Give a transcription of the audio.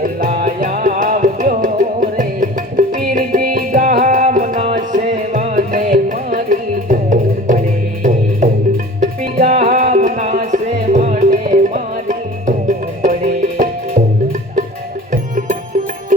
આવજો રે, પીરજી ગામના સેવાને મારી ઝૂંપડી, ગામના સેવાને મારી ઝૂંપડી.